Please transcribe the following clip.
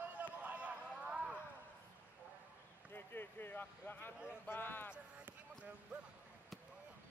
G, gerakanmu lambat. Menghambat.